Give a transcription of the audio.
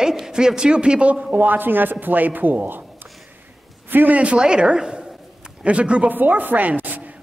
So we have two people watching us play pool. A few minutes later, there's a group of four friends.